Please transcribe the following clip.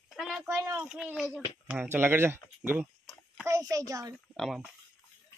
અને કોઈને મોકલી દેજો. હા, ચાલ આગળ જા ગબુ. કઈ સાઈડ જવાનું? આમ આમ.